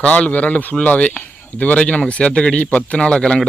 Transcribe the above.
கால் விரல் ஃபுல்லாகவே இது வரைக்கும் நமக்கு சேத்துக்கடி 10 நாளாக கிழங்கு.